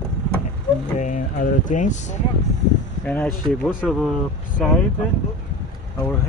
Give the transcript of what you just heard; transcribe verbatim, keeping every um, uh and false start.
And then other things. When I see both of side, our.